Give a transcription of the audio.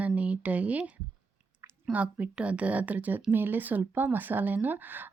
ನೀಟಾಗಿ ಹಾಕ್ಬಿಟ್ಟು ಅದ್ರ ಮೇಲೆ ಸ್ವಲ್ಪ ಮಸಾಲೆನ.